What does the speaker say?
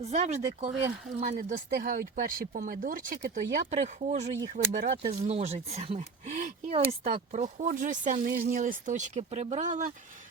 Завжди, коли у мене достигають перші помидорчики, то я приходжу їх вибирати з ножицями. І ось так проходжуся, нижні листочки прибрала.